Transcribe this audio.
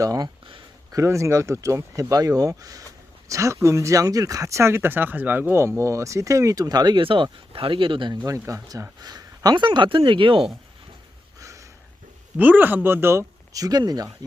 그런 생각도 좀 해봐요. 자꾸 음지양지를 같이 하겠다 생각하지 말고 뭐 시스템이 좀 다르게 해서 다르게 해도 되는 거니까. 자, 항상 같은 얘기요. 물을 한 번 더 주겠느냐.